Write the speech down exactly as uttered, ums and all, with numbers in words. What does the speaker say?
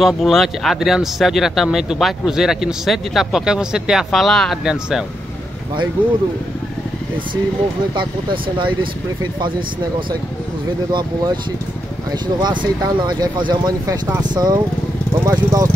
Ambulante Adriano Céu, diretamente do bairro Cruzeiro, aqui no centro de Itapipoca. O que você tem a falar, Adriano Céu? Barrigudo, esse movimento está acontecendo aí, desse prefeito fazendo esse negócio aí com os vendedores ambulantes, a gente não vai aceitar não, a gente vai fazer uma manifestação, vamos ajudar os